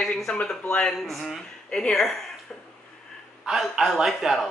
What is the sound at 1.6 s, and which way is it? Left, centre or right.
Speech, centre.